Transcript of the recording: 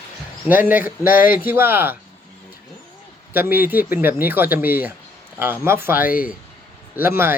ในที่ว่า จะมีที่เป็นแบบนี้ก็จะมี มะไฟ ละไม